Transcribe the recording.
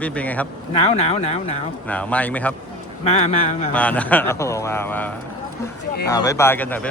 เป็นไงครับ หนาวหนาวหนาวหนาว หนาวมาอีกไหมครับ มามามา มานะโอ้มามา bye bye กันหน่อย。